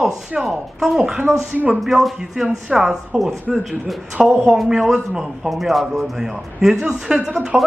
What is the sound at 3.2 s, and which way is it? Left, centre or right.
Speech, centre.